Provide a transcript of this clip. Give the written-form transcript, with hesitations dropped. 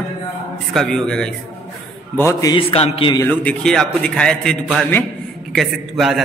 इसका भी हो गया गाइस। बहुत तेजी से काम किए ये लोग। देखिए आपको दिखाए थे दोपहर में कि कैसे।